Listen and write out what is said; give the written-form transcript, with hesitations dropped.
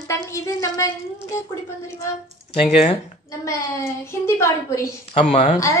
இது நம்ம எங்க குடிப்போம் தெரியுமா? எங்க? நம்ம ஹிந்தி பானிபூரி. ஆமா.